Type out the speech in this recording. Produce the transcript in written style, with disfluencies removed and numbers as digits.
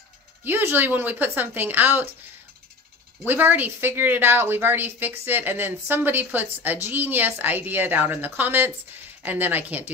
Usually when we put something out, we've already figured it out, we've already fixed it, and then somebody puts a genius idea down in the comments, and then I can't do